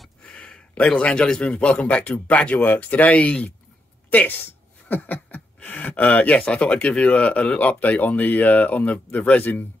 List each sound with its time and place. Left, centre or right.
0.2 s a man's voice: centre